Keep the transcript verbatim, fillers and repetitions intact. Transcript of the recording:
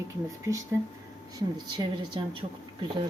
Kekimiz pişti. Şimdi çevireceğim. Çok güzel.